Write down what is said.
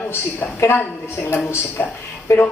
Música, grandes en la música, pero